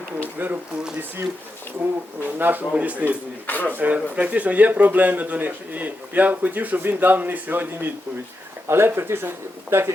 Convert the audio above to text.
Вирубку лісів у нашому лісництві. Практично є проблеми до них, і я хотів, щоб він дав на них сьогодні відповідь. Але практично так як